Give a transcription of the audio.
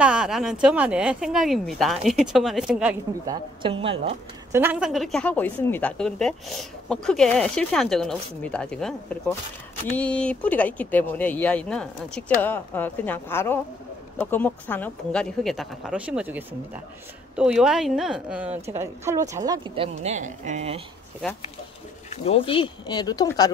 라는 저만의 생각입니다. 저만의 생각입니다. 정말로. 저는 항상 그렇게 하고 있습니다. 그런데 뭐 크게 실패한 적은 없습니다, 지금. 그리고 이 뿌리가 있기 때문에 이 아이는 직접 그냥 바로 거목산업 분갈이 흙에다가 바로 심어주겠습니다. 또 이 아이는 제가 칼로 잘랐기 때문에 제가 여기 루통가루.